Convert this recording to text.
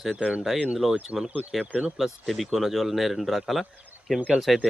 అయితే ఉంటాయి. ఇందులో వచ్చి మనకు captain plus tebuconazole అనే రెండు రకాల కెమికల్స్ అయితే